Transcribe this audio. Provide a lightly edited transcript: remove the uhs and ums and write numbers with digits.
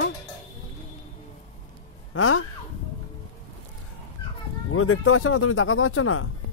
হ্যাঁ, ঘুরে দেখতে পাচ্ছ না, তুমি তাকাতে পারছো না।